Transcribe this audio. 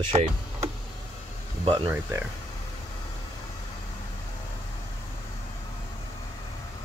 The shade button right there.